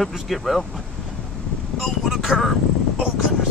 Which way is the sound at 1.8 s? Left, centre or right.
Centre.